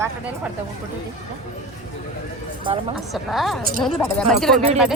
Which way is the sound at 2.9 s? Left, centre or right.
Centre.